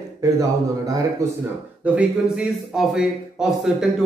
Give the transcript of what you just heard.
എഴുതാവുന്നതാണ്. Direct question ആണ്. The frequencies of certain two